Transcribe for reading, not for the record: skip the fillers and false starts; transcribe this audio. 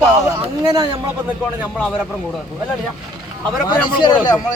അങ്ങനെ നമ്മളൊപ്പം നിൽക്കുവാണെങ്കിൽ നമ്മൾ അവരപ്പുറം കൂടെ വെക്കും, അല്ലേ? അവരപ്പുറം നമ്മൾ കൂടെ വെക്കും.